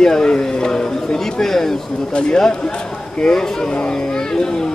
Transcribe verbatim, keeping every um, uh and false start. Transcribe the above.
De Felipe en su totalidad, que es eh, un